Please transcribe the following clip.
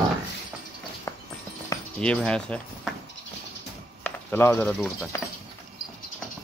ये भैंस है, चलाओ ज़रा दूर तक।